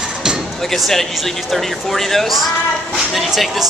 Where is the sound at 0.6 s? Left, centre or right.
Centre.